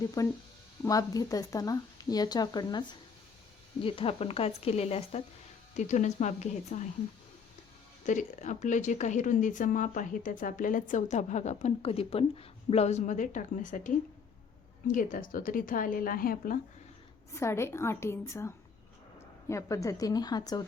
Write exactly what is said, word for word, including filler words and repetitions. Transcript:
पण माप घेत असताना याच्याकडनंच जिथं आपण काच केलेले असतात तिथूनच माप घ्यायचं आहे. तर आपलं जे काही रुंदीचं माप आहे त्याचा आपल्याला चौथा भाग आपण कधी पण ब्लाऊजमध्ये टाकण्यासाठी घेत असतो. तर इथं आलेला आहे आपला साडेआठ इंच. या पद्धतीने हा चौथा.